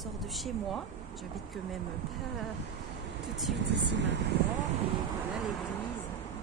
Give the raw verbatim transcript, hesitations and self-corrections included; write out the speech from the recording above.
Sors de chez moi, j'habite quand même pas tout de suite ici maintenant, et voilà l'église.